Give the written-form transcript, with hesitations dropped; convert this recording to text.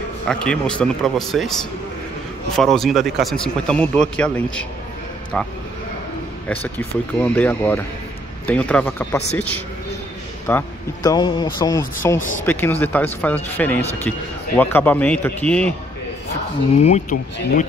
Aqui mostrando pra vocês, o farolzinho da DK150 mudou aqui a lente, tá? Essa aqui foi que eu andei agora. Tem o trava-capacete, tá? Então são os pequenos detalhes que fazem a diferença aqui. O acabamento aqui ficou muito, muito